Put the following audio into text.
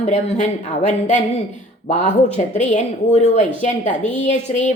ബ്രഹ്മൻ അവൻ തൻ ബാഹുക്ഷത്രിയൻ ഊരുവൈശ്യൻ തദീയ ശ്രീ.